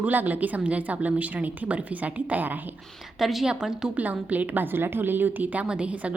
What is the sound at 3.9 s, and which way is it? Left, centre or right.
A woman's voice, right.